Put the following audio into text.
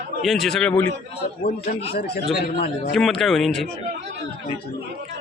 यांची सगळ्या बोलीत. बोली समजी सर, शेतकरी माल. किंमत काय होईल यांची?